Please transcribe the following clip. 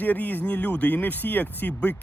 Є різні люди, і не всі як ці бики.